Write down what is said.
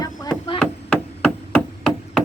เปิดเปิด